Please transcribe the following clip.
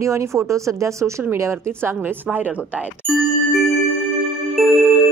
Video आणि photo सध्या social मीडियावरती चांगलेच व्हायरल होत आहेत.